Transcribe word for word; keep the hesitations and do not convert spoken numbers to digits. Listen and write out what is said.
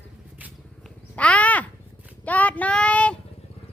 ตา จอดหน่อย